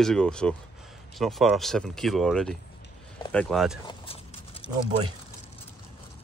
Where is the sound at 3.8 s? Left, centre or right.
Centre.